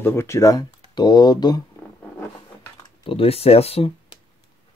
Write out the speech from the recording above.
Eu vou tirar todo o excesso.